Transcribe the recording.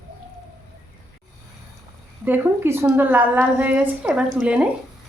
দেখুন কি সুন্দর লাল লাল হয়ে গেছে। এবার তুলে নেই।